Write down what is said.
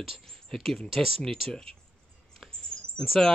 had given testimony to it. And so